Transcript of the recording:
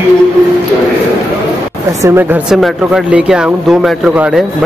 ऐसे मैं घर से मेट्रो कार्ड लेके आया हूँ, 2 मेट्रो कार्ड है।